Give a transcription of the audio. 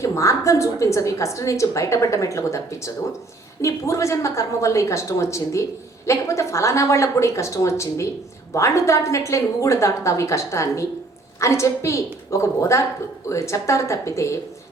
మార్గం చూపించదు, ఈ కష్టం నుంచి బయటపడ్డం ఎట్లకు తప్పించదు. నీ పూర్వజన్మ కర్మ వల్ల ఈ కష్టం వచ్చింది, లేకపోతే ఫలానా వాళ్ళకు కూడా ఈ కష్టం వచ్చింది, వాళ్ళు దాటినట్లే నువ్వు కూడా దాటుతావు ఈ కష్టాన్ని అని చెప్పి ఒక ఓదార్పు చెప్తారు తప్పితే.